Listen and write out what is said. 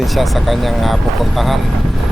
Siya sa kanyang pupuntahan.